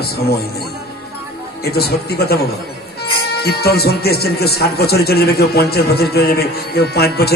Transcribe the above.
সময় নেই। এ তো সত্যি কথা বাবা। কীর্তন শুনতে এসছেন, কেউ 60 বছরে চলে যাবে, কেউ 50 বছরে চলে যাবে, কেউ 5 বছর।